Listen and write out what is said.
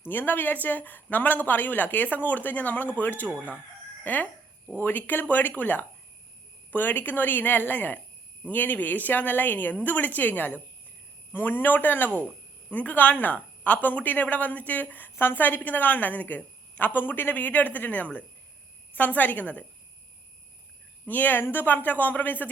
നീ എന്താ വിചാരിച്ചേ നമ്മളങ്ങ് പറയൂല, കേസങ്ങ് കൊടുത്തു കഴിഞ്ഞാൽ നമ്മളങ്ങ് പേടിച്ചു പോകുന്ന? ഒരിക്കലും പേടിക്കൂല. പേടിക്കുന്ന ഒരു ഇനയല്ല ഞാൻ. നീ ഇനി വേശ്യാന്നല്ല, ഇനി എന്ത് വിളിച്ചു കഴിഞ്ഞാലും മുന്നോട്ട് തന്നെ പോവും. നിനക്ക് കാണണ ആ പെൺകുട്ടീനെ ഇവിടെ വന്നിട്ട് സംസാരിപ്പിക്കുന്ന കാണണ നിനക്ക്? ആ പെൺകുട്ടീനെ വീഡിയോ എടുത്തിട്ടുണ്ട് നമ്മൾ സംസാരിക്കുന്നത്. നീ എന്ത് പറഞ്ഞ കോംപ്രമൈസ്?